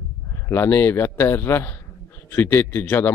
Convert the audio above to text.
La neve a terra, sui tetti già da